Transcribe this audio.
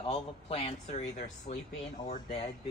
All the plants are either sleeping or dead.